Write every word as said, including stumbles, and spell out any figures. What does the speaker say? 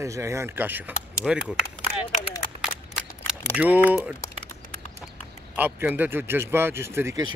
Ayan Kashif, very good. जो आपके अंदर जो जज्बा जिस तरीके से।